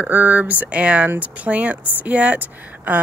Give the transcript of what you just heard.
Herbs and plants yet.